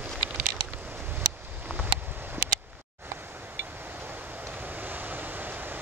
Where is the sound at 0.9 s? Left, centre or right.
Right.